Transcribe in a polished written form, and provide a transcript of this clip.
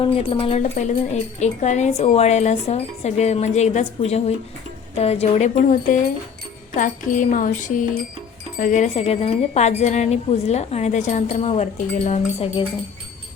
घेतलं. मला वाटलं पहिलं एकानेच ओवाळायला असं सगळे, म्हणजे एकदाच पूजा होईल. तर जेवढे पण होते काकी, मावशी वगैरे सगळेजण, म्हणजे 5 जणांनी पूजलं आणि त्याच्यानंतर मग वरती गेलो आम्ही सगळेजण.